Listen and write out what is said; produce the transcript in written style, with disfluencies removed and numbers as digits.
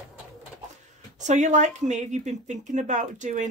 So you're like me, if you've been thinking about doing